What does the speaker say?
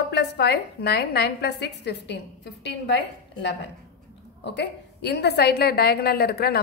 4 plus 5 9, 9 plus 6 15, 15 by 11. Okay, இந்த சைடில் டயகனலில் இருக்கிற.